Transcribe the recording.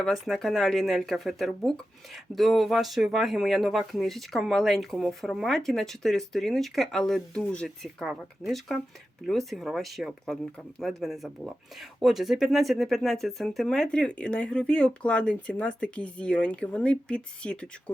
Вас на каналі Нелька Фетербук. До вашої уваги моя нова книжечка в маленькому форматі на 4 сторіночки, але дуже цікава книжка, плюс ігрова ще обкладинка, ледве не забула. Отже, за 15 на 15 см на ігровій обкладинці в нас такі зіроньки, вони під сіточкою.